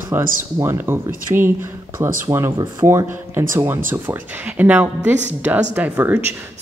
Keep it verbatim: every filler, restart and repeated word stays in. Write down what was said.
Plus one over three, plus one over four, and so on and so forth. And now this does diverge.